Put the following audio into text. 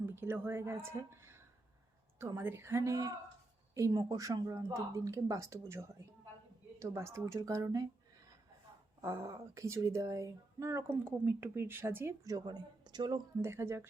বিকেলও হয়ে গেছে। তো আমাদের এখানে এই মকর সংক্রান্তির দিনকে বাস্তু পুজো হয়। তো বাস্তু পুজোর কারণে খিচুড়ি দেয়, নানা রকম খুব মিট্টু পিঠ সাজিয়ে পুজো করে। তো চলো দেখা যাক।